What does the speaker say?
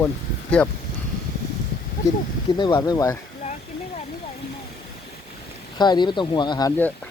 คนเพียบ กินไม่หวานไม่ไหว เหรอกินไม่ไหวไม่ไหวทำไม ค่ายนี้ไม่ต้องห่วงอาหารเยอะ